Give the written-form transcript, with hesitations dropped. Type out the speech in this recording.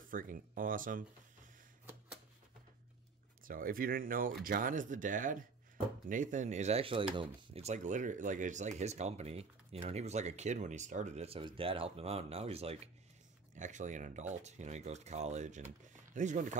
Freaking awesome. So if you didn't know, John is the dad. Nathan is actually the, it's like literally, like it's like his company, you know, and he was like a kid when he started it, so his dad helped him out, and now he's like actually an adult. You know, he goes to college, and I think he's going to college.